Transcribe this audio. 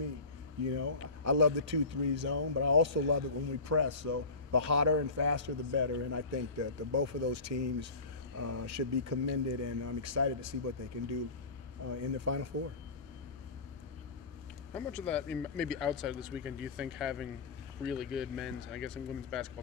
Me. You know, I love the 2-3 zone, but I also love it when we press. So the hotter and faster, the better. And I think that both of those teams should be commended, and I'm excited to see what they can do in the Final Four. How much of that, maybe outside of this weekend, do you think having really good men's, I guess, and women's basketball